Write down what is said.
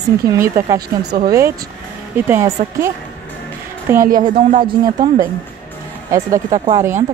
Assim que imita a casquinha do sorvete. E tem essa aqui. Tem ali arredondadinha também. Essa daqui tá 40,